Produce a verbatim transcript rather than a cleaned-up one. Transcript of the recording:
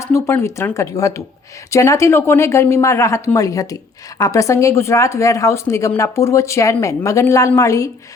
નું પણ વિતરણ કર્યું હતું, જેનાથી લોકોને ગરમીમાં રાહત મળી હતી. આ પ્રસંગે ગુજરાત વેરહાઉસ નિગમના પૂર્વ ચેરમેન મગનલાલ માળી.